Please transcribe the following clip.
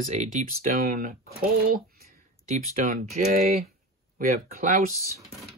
A Deep Stone Cole, Deep Stone J. We have Klaus.